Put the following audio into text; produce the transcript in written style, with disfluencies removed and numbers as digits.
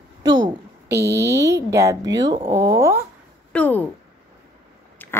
2, TWO 2.